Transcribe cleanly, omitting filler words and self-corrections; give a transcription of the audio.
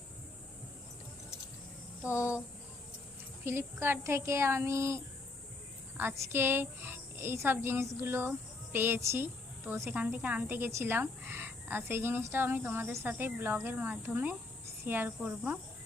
তো ফ্লিপকার্ট থেকে আমি আজকে এই সব জিনিসগুলো পেয়েছি, তো সেখান থেকে আনতে গেছিলাম, আর সেই জিনিসটাও আমি তোমাদের সাথে ব্লগের মাধ্যমে শেয়ার করব।